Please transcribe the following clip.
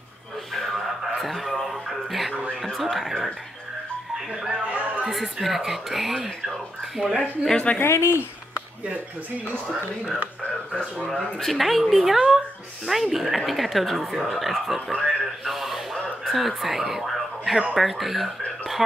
So, yeah, I'm so tired. This has been a good day. Well, that's good. There's my granny. Yeah, because he used to clean it. That's what he did. She 90, y'all. 90. I think I told you this in the last clip, but so excited. Her birthday party.